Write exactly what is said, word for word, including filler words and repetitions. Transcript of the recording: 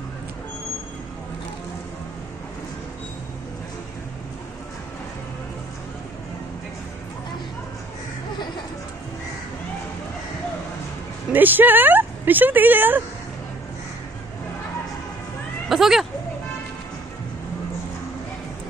निशा, निशा तेज है यार, बस हो गया।